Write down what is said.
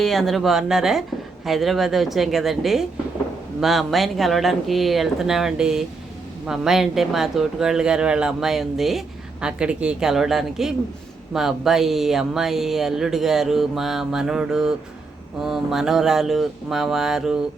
అందరూ బాగున్నారా? హైదరాబాద్ వచ్చాం కదండి. మా అమ్మాయిని కలవడానికి వెళ్తున్నామండి. మా అమ్మాయి అంటే మా తోటికోడలు గారు వాళ్ళ అమ్మాయి ఉంది. అక్కడికి కలవడానికి మా అబ్బాయి, అమ్మాయి, అల్లుడు గారు, మా మనవడు, మనవరాలు, మా వారు.